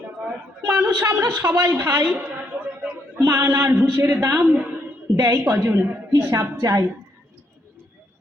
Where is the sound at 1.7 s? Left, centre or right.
Right.